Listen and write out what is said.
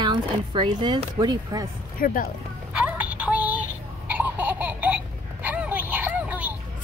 Sounds and phrases. What do you press? Her belly. Hugs, please. Hungry, hungry.